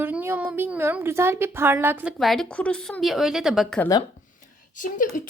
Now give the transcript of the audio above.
Görünüyor mu bilmiyorum. Güzel bir parlaklık verdi. Kurusun bir öyle de bakalım. Şimdi